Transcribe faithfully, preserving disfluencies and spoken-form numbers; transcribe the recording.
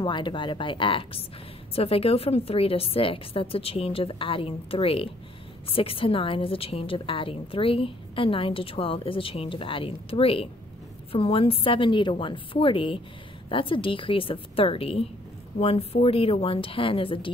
Y divided by X. So if I go from three to six, that's a change of adding three. six to nine is a change of adding three, and nine to twelve is a change of adding three. From one seventy to one forty, that's a decrease of thirty. one forty to one ten is a